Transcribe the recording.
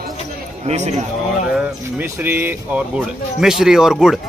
मिश्री और गुड़। मिश्री और गुड़।